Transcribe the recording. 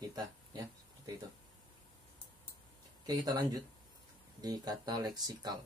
kita ya, seperti itu. Oke, kita lanjut di kata leksikal.